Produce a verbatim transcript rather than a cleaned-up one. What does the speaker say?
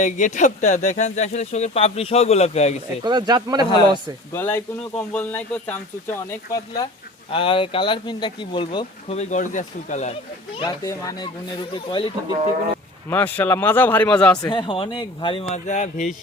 Gate আপটা দেখান যে আসলে চোখের পাপড়ি সহ গোলাপি হয়ে গেছে। এক কথায় জাত মানে ভালো আছে। গলায় কোনো কম্বল নাই, কো চামচুচা অনেক পাতলা। আর কালার প্রিন্টটা কি বলবো, খুবই gorgeous full colour, যাতে মানে গুণের রূপে কোয়ালিটির দিক থেকে কোনো। মাশাআল্লাহ, মাজা ভারী মাজা আছে। হ্যাঁ, অনেক ভারী মাজা, ভেস।